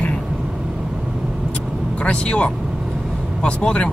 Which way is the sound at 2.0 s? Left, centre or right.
Left.